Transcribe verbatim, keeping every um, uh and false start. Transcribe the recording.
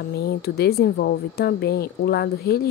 Desenvolve também o lado religioso.